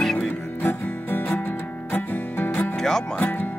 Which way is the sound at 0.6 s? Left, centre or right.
Left.